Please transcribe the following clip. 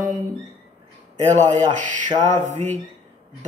Ela é a chave.